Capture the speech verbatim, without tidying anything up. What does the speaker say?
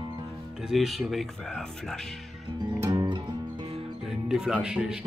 Das ist eine Wegwerfflasche. Denn die Flasche ist